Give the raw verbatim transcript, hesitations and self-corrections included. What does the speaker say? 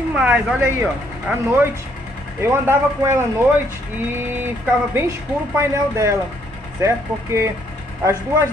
Demais, olha aí, ó. À noite, eu andava com ela à noite e ficava bem escuro o painel dela, certo? Porque as duas